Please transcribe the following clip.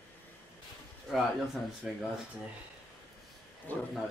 Right, your turn to spin, guys. No,